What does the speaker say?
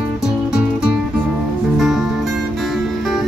(no speech)